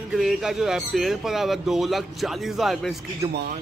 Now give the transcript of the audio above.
Grey का जो है पेड़ पड़ा हुआ है, 2,40,000 रुपये इसकी डिमांड।